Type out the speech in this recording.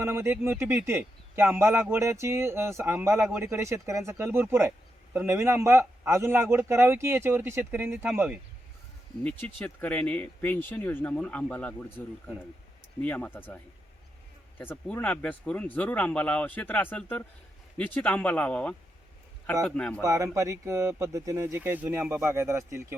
मनामध्ये एक मोठी भीती आहे की आंबा लागवडीकडे शेतकऱ्यांचा कल भरपूर आहे, तर नवीन आंबा अजून लागवड करावी की याच्यावरती शेतकऱ्यांनी थांबावे? निश्चित शेतकऱ्याने पेन्शन योजना म्हणून आंबा लागवड जरूर करावी, मी या मताचा आहे. त्याचा पूर्ण अभ्यास करून जरूर आंबा लावा. क्षेत्र असेल तर निश्चित आंबा लावावा, हरकत नाही आंबा लावायला. पारंपरिक पद्धतीने जे काही जुने आंबा बागायतदार असतील किंवा